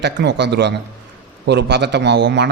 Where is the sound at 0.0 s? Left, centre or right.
Right.